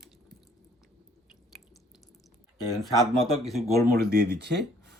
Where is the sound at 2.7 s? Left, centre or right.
Centre.